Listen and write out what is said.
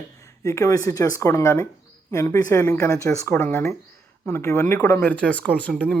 EKYC చేసుకోవడం కానీ, NPCI link అనేది చేసుకోవడం కానీ, మనకి ఇవన్నీ కూడా మీరు చేసుకోవాల్సి ఉంటుంది.